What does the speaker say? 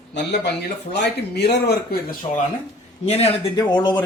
നല്ല ഭംഗിയുള്ള ഫുള്ളായിട്ട് മിറർ വർക്ക് വരുന്ന ഷോളാണ്. ഇങ്ങനെയാണ് ഇതിന്റെ ഓൾ ഓവർ.